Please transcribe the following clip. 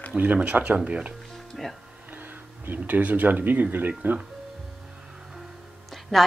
Und jeder Mensch hat ja einen Wert. Ja. Der ist uns ja in die Wiege gelegt, ne? Nein.